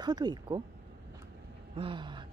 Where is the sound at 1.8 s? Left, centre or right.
Centre.